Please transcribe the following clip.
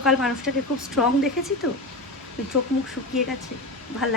কাল মানুষটাকে খুব স্ট্রং দেখেছি তো, চোখ মুখ শুকিয়ে গেছে, ভাল।